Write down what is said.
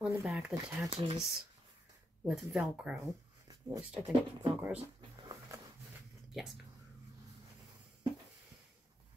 On the back that attaches with Velcro. At least I think it Velcros. Yes.